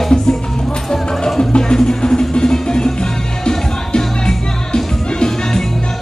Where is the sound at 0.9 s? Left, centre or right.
Centre.